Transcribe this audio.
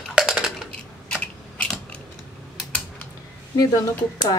ഇനി ഇതൊന്ന് കുക്കാ.